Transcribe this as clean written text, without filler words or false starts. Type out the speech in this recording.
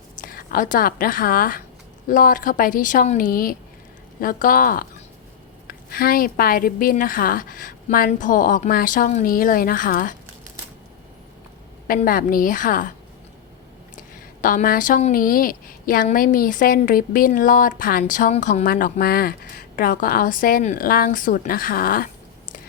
เอาจับนะคะ ลอดเข้าไปที่ช่องนี้ แล้วก็ ให้ปลายริบบิ้นนะคะ มันโผล่ออกมาช่องนี้เลยนะคะ เป็นแบบนี้ค่ะ ต่อมาช่องนี้ยังไม่มีเส้นริบบิ้นลอดผ่านช่องของมันออกมา เราก็เอาเส้นล่างสุดนะคะ